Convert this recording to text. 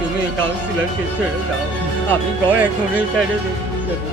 তুমি কাউন্সিলরকে ছেড়ে দাও, আমি ঘর এখনই ছেড়ে দেবো।